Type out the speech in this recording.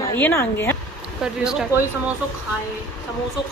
ये ना आएंगे हैं। कर रही कोई समोसो खाए, समोसो।